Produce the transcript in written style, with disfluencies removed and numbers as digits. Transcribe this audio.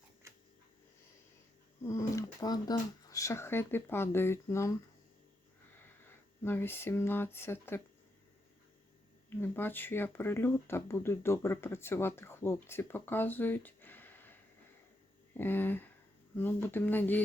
Шахеди падають нам на 18. Не бачу я прильота. Будуть добре працювати хлопці, показують. Ну, будемо надіятися.